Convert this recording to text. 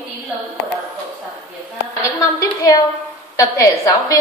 Tín lớn của Đảng Cộng sản Việt Nam. Những năm tiếp theo, tập thể giáo viên.